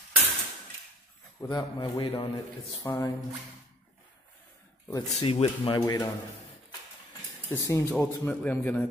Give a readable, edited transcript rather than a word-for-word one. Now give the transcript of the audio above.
Without my weight on it, it's fine. Let's see with my weight on it. It seems ultimately I'm gonna